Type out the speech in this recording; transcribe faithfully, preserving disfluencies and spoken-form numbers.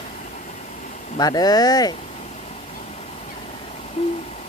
บาดเอ้ย.